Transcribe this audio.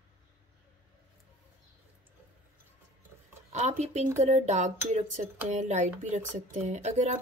आप ये pink colour dark भी रख सकते हैं, लाइट भी रख सकते हैं। अगर आप